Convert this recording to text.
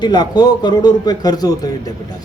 लाखो करोडो रुपये खर्च होतो विद्यापीठाचा.